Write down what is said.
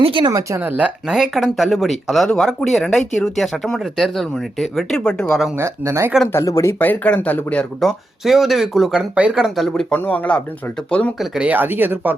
இன்னைக்கு நம்ம சேனல்ல நகைக்கடன் தள்ளுபடி, அதாவது வரக்கூடிய 2026 சட்டமன்ற தேர்தல் முன்னிட்டு வெற்றி பெற்று வரவங்க இந்த நகைக்கடன் தள்ளுபடி, பயிர்க்கடன் தள்ளுபடியா இருக்கட்டும், சுய உதவிக்குழு கடன், பயிர்க்கடன் தள்ளுபடி பண்ணுவாங்களா அப்படின்னு சொல்லிட்டு பொதுமக்களுக்கிடையே அதிக எதிர்பார்ப்பு.